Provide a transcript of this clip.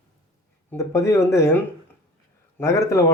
இந்த பதிவு வந்து நகரத்தில்.